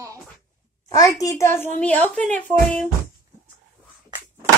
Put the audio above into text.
Alright, Titos, let me open it for you.